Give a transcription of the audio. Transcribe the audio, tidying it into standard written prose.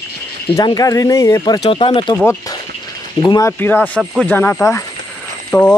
जानकारी नहीं है, पर चौथा में तो बहुत घुमा फिरा सब कुछ जाना था। तो।